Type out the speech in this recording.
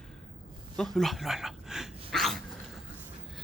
어? 일로 와, 일로 와, 일로 와.